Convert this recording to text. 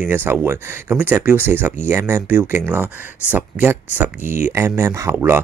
嘅手腕。咁呢隻錶42 mm 錶徑啦，11、12 mm 厚啦。